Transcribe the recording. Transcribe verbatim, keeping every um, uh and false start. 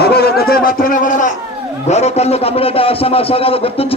ఒకటే మాత్రమే వడరా గోడకల్లు కమ్యూనిటీ ఆశామాషా కాదు, గుర్తుంచు.